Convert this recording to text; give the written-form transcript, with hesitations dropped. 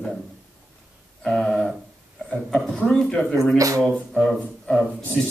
Them approved of the renewal of